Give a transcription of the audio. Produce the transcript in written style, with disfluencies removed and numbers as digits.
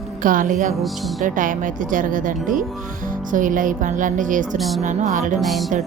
ఖాళీగా కూర్చుంటే టైం అయితే జరగదండి. సో ఇలా ఈ పనులన్నీ చేస్తూనే ఉన్నాను. ఆల్రెడీ 9:30.